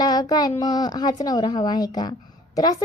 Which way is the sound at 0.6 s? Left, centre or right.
Centre.